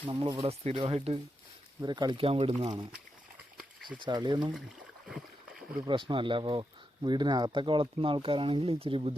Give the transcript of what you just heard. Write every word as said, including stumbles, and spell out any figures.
നമ്മളിവിടെ സ്ഥിരമായിട്ട് ഇവരെ കളിക്കാൻ വിടുന്നതാണ്. പക്ഷെ ചളിയൊന്നും ഒരു പ്രശ്നമല്ല. അപ്പോൾ വീടിനകത്തൊക്കെ വളർത്തുന്ന ആൾക്കാരാണെങ്കിൽ ഇച്ചിരി ബുദ്ധി.